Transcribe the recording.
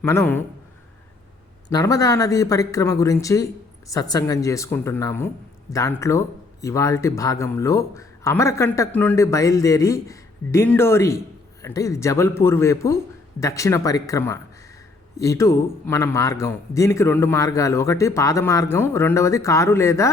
మనం నర్మదా నదీ పరిక్రమ గురించి సత్సంగం చేసుకుంటున్నాము. దాంట్లో ఇవాల్టి భాగంలో అమరకంటక్ నుండి బయలుదేరి డిండోరి అంటే ఇది జబల్పూర్ వైపు దక్షిణ పరిక్రమ, ఇటు మన మార్గం. దీనికి రెండు మార్గాలు, ఒకటి పాద మార్గం, రెండవది కారు లేదా